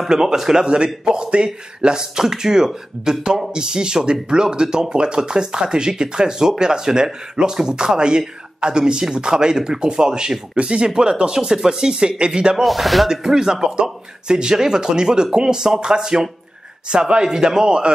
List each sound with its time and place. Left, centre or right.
0.1 s speech: centre
12.6 s speech: centre
13.1 s speech: centre